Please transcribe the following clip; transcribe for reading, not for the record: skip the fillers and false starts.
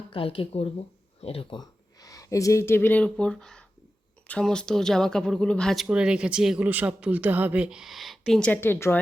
কালকে করব, এরকম। এই যে এই টেবিলের ওপর সমস্ত জামা কাপড়গুলো ভাঁজ করে রেখেছি, এগুলো সব তুলতে হবে। 3-4টে ড্রয়ার।